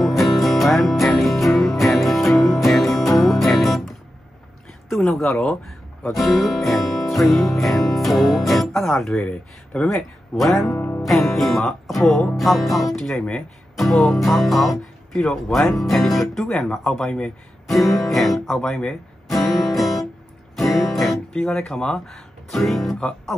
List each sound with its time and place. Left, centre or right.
0.0 s music: centre
4.8 s speech: centre
6.1 s music: centre
9.7 s speech: centre
11.0 s music: centre
13.7 s speech: centre
20.7 s music: centre
21.3 s speech: centre
22.9 s music: centre